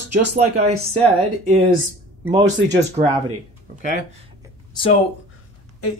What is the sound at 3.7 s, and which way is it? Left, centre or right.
Speech, centre.